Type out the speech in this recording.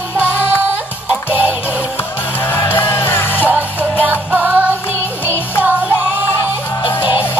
当てる。横顔に見とれて。